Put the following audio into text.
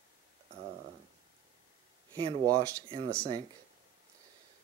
Hand washed in the sink.